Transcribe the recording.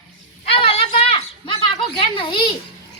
એ વાલાબા, મારા કાકો ઘેર નહીં.